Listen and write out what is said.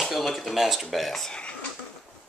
Go look at the master bath.